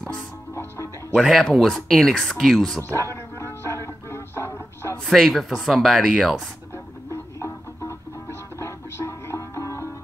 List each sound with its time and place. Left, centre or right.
1.1 s speech: centre
2.8 s music: left
5.0 s speech: centre
7.1 s music: left